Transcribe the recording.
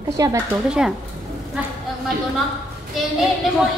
Cái xe bà tổ cái xe. Mà tụi nó.